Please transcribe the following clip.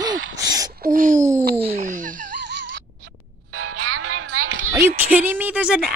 Ooh. Are you kidding me? There's an